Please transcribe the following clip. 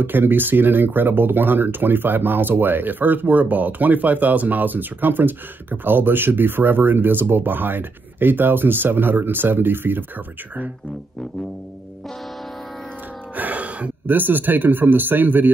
Can be seen an incredible 125 miles away. If Earth were a ball 25,000 miles in circumference, Elbe should be forever invisible behind 8,770 feet of curvature. This is taken from the same video.